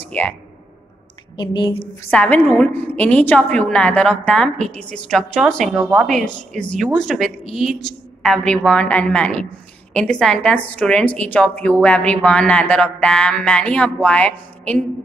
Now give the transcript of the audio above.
किया है। In the seven rule, in each of you, neither of them, etc structure, singular verb is used with each, everyone and many. In the sentence, students, each of you, everyone, neither of them, many a boy. In